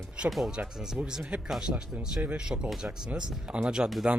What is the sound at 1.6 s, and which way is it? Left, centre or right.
Speech, centre.